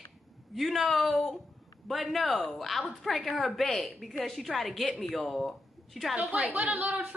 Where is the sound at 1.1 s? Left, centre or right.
Centre.